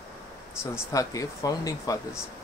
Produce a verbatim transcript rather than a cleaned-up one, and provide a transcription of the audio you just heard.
संस्था के founding fathers.